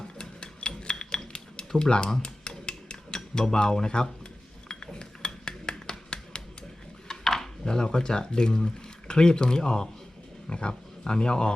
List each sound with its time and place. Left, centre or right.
0.2 s music: left
0.8 s cutlery: centre
2.2 s music: left
3.2 s speech: centre
4.7 s cutlery: centre
7.1 s speech: centre